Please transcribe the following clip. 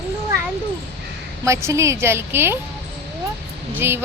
मछली जल की जीवन.